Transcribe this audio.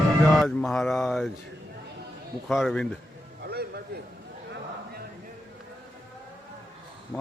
રાજ મહારાજ મુખારવિંદ.